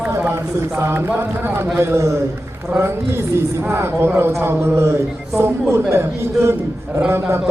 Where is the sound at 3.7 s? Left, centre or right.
Right.